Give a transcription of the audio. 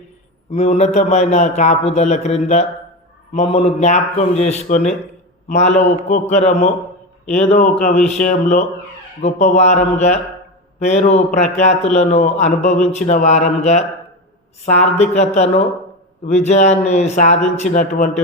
మీ ఉన్నతమైన కాపుదల క్రింద మమ్మల్ని జ్ఞాపకం చేసుకొని మాలో ఒక్కొక్కరము ఏదో ఒక విషయంలో గొప్పవారంగా, పేరు ప్రఖ్యాతులను అనుభవించిన వారంగా, సార్థకతను, విజయాన్ని సాధించినటువంటి.